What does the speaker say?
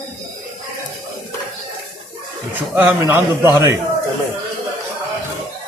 بتشقها من عند الظهريه. تمام.